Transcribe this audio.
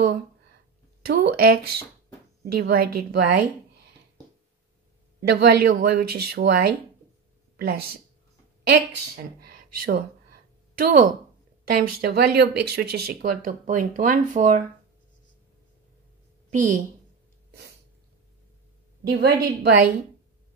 2x divided by the value of y, which is y plus x. So 2 times the value of x, which is equal to 0.14 p, divided by